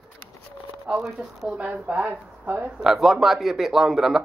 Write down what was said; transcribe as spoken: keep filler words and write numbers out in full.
Oh, we just pull them out of the bag, I suppose. All right, vlog might be a bit long, but I'm not